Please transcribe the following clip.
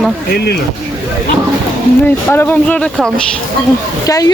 50 lira. Ne? Arabamız orada kalmış. Gel.